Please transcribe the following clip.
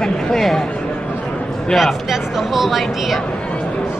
And clear. Yeah. That's the whole idea.